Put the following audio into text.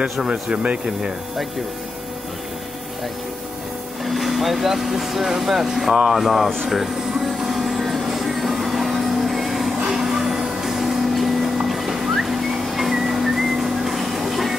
Instruments you're making here. Thank you. Okay. Thank you. My desk is a mess. Oh, no, sir.